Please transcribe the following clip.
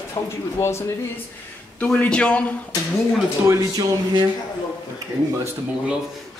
I told you it was, and it is. Doily John, a wall of Doily John here. Almost a wall of.